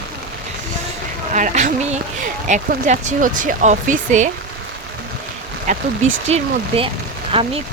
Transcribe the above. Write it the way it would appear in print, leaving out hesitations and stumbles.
আর আমি এখন যাচ্ছি হচ্ছে অফিসে। এত বৃষ্টির মধ্যে আমি।